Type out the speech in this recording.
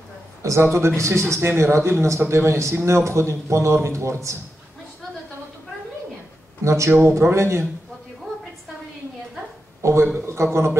Zato da bi svi sistemi radili na snabdevanje svim neophodnim po normi tvorca. Значит, вот это вот управление, Znači, ovo upravljanje, вот его представление, да? Ovo je kako ono.